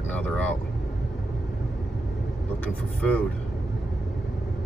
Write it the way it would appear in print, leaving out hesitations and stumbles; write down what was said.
Now they're out looking for food.